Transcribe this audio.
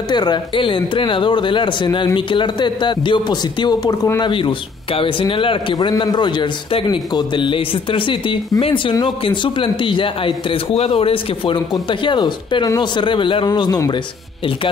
Inglaterra, el entrenador del Arsenal, Mikel Arteta, dio positivo por coronavirus. Cabe señalar que Brendan Rodgers, técnico del Leicester City, mencionó que en su plantilla hay 3 jugadores que fueron contagiados, pero no se revelaron los nombres. El